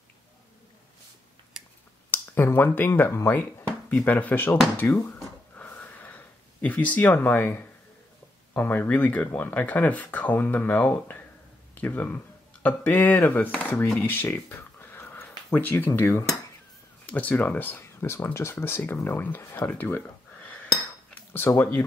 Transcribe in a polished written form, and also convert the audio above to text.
And one thing that might be beneficial to do, if you see on my really good one, I kind of cone them out, give them a bit of a 3D shape, which you can do. Let's do it on this one, just for the sake of knowing how to do it. So what you'd